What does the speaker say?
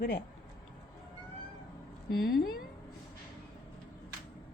그래? 응?